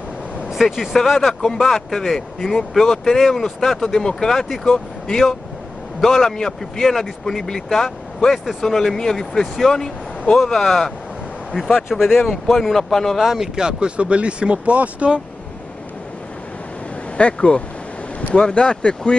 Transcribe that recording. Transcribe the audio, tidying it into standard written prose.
Se ci sarà da combattere per ottenere uno Stato democratico, io do la mia più piena disponibilità. Queste sono le mie riflessioni. Ora vi faccio vedere un po' in una panoramica questo bellissimo posto. Ecco, guardate qui.